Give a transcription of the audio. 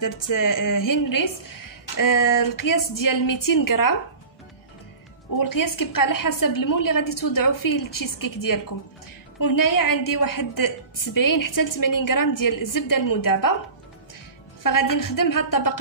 درت هنريس القياس ديال 200 غرام، والقياس كيبقى على حسب ال moule اللي غادي توضعوا فيه التشيز كيك ديالكم. وهنايا عندي واحد 70 حتى 80 غرام ديال الزبدة المذابه. فغادي نخدم هاد الطبق.